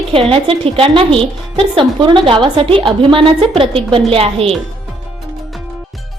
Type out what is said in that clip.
खेळण्याचे ठिकाण नाही, तर संपूर्ण गावासाठी अभिमानाचे प्रतीक बनले आहे.